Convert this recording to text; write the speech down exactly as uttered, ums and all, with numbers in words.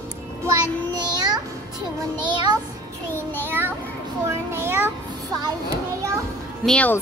One nail, two nails, three nail, four nail, five nail. Nails.